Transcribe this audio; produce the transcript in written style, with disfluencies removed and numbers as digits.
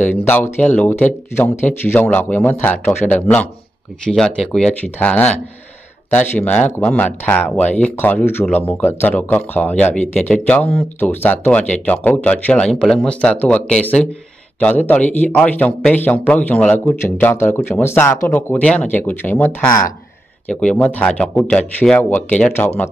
Đau thiết lũ thiết rong thiết chỉ rong là cũng muốn thả cho sẽ đầm lòng chỉ do thì cũng chỉ thả nè ta chỉ mà cũng mà thả vậy ít khó rú rú là một cái cho đồ có khó giờ bị tiền cho chống tủ xa tua chỉ cho cố cho chia là những bữa mất xa tua kê xứ cho tới tao đi ít ở trong bé trong bao trong là cũng chừng cho tao cũng chừng mất xa tua đồ cụ thể nó chỉ cũng chừng mất thả chỉ cũng mất thả cho cũng cho chia và kê cho trâu nó.